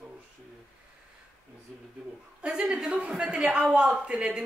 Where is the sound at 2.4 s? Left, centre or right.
Centre.